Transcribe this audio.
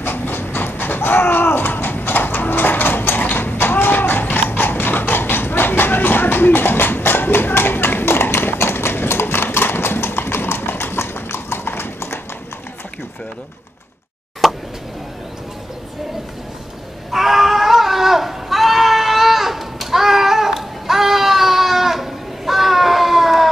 Fuck you, Pferde.